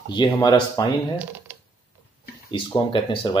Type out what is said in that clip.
ये हमारा स्पाइन है, इसको हम कहते हैं।